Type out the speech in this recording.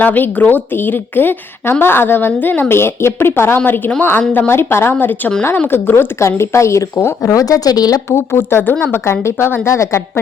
நல்லாவே க்ரோத் இருக்குது. நம்ம அதை வந்து நம்ம எப்படி பராமரிக்கணுமோ அந்த மாதிரி பராமரித்தோம்னா நமக்கு க்ரோத் கண்டிப்பாக இருக்கும். ரோஜா செடியில் பூ பூத்ததும் நம்ம கண்டிப்பாக வந்து அதை கட்